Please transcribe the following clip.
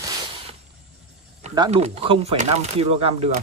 Đã đủ 0,5 kg đường.